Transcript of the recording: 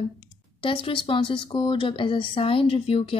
Test responses को जब as a sign review किया।